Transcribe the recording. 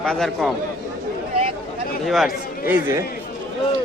বাজার কম। ভিউয়ার্স, এই যে।